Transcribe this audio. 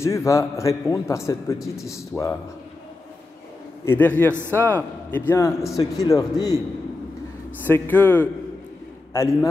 Va répondre par cette petite histoire. Et derrière ça, eh bien, ce qu'il leur dit, c'est que, à l'image